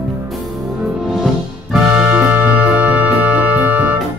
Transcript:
(no speech)